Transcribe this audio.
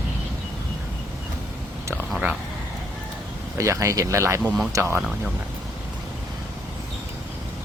จอของเรา ก็อยากให้เห็นหลาย ๆ มุมของจอเนาะโยมนะ